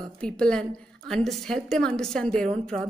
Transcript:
people and help them understand their own problems.